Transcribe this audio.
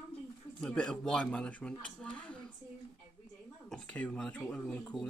A bit of wire management, cable management, whatever you want to call it.